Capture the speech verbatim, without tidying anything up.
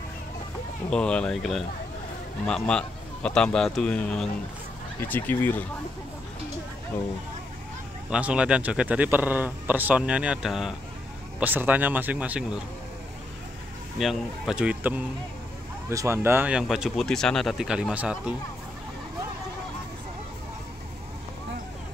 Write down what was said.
Wah, lah iki lah. Emak-emak Kota Batu memang iji kiwir. Oh. Langsung latihan joget. Jadi per personnya ini ada pesertanya masing-masing, lur. Ini yang baju hitam Riswanda, yang baju putih sana ada tiga lima satu.